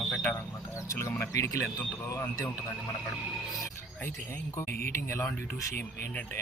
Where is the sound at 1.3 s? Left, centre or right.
Left.